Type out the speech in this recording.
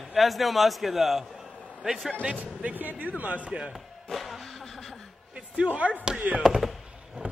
That's no Muska though. They can't do the Muska. It's too hard for you.